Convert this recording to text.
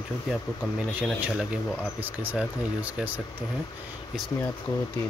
जो भी आपको कॉम्बिनेशन अच्छा लगे वो आप इसके साथ यूज़ कर सकते हैं। इसमें आपको 3।